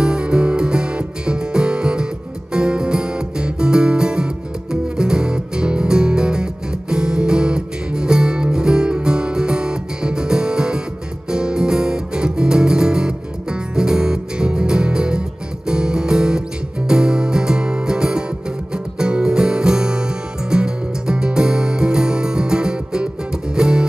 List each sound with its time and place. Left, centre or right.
0.0 s music: centre